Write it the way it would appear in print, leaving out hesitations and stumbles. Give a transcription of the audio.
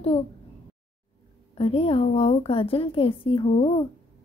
तो अरे आओ आओ काजल, कैसी हो?